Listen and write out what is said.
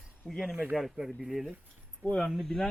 Bu yeni mezarlıkları bilelim. O yanını bilen.